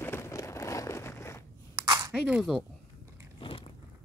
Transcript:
はい、どうぞ。